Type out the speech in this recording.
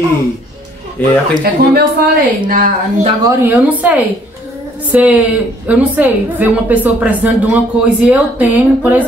É como eu falei, da agora eu não sei. Eu não sei ver uma pessoa precisando de uma coisa e eu tenho, por exemplo.